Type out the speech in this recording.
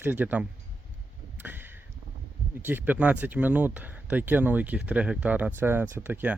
Скільки там? Яких 15 минут та й кинув яких 3 гектара. Це таке.